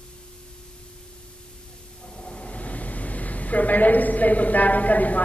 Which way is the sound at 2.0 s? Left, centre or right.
Left.